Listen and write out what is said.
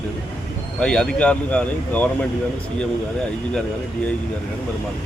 పై అధికారులు కానీ, గవర్నమెంట్ కానీ, సీఎం కానీ, ఐజీ గారు కానీ, డిఐజీ గారు కానీ మరి మాకు.